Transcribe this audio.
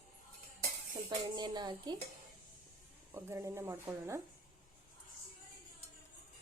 ಸ್ವಲ್ಪ ಎಣ್ಣೆಯನ್ನು ಹಾಕಿ ಒಗ್ಗರಣೆಯನ್ನು ಮಾಡ್ಕೊಳ್ಳೋಣ.